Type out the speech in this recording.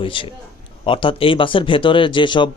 হয়েছে। অর্থাৎ এই বাসের ভেতরে যেসব